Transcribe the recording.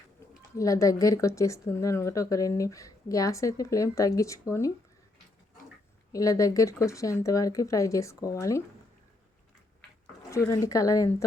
ఇలా దగ్గరికి వచ్చేస్తుంది అనమాట. ఒక 2 గ్యాస్ అయితే ఫ్లేమ్ తగ్గించుకొని ఇలా దగ్గరికి వచ్చేంత వరకు ఫ్రై చేసుకోవాలి. చూడండి కలర్ ఎంత.